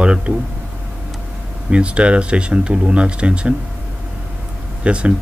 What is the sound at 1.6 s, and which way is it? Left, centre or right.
Speech, right.